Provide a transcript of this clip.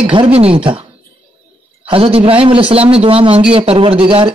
घर भी नहीं था। हज़रत इब्राहिम अलैहिस्सलाम ने दुआ मांगी है, परवरदिगार।